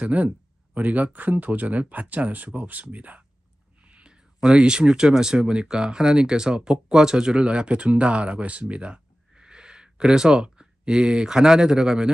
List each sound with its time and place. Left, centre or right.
0.0 s speech: right
3.8 s whispering: right
4.4 s speech: centre